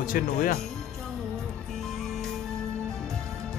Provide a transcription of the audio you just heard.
Trên núi à?